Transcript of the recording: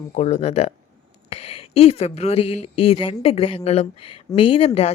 കൊള്ളുന്നത്. ഈ ഫെബ്രുവരിയിൽ ഈ രണ്ട് ഗ്രഹങ്ങളും മീനം.